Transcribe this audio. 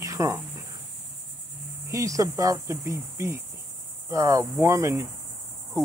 Trump. He's about to be beat by a woman who